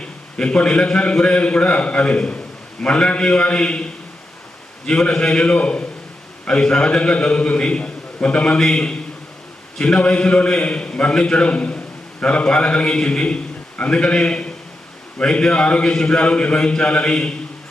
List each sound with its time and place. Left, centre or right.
0.0 s a man's voice: centre
4.9 s a man's voice: centre